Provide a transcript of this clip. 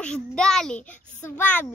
Ждали с вами.